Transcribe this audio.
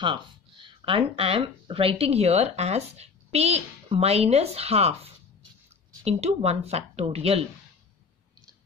Half, and I am writing here as p minus half into 1 factorial.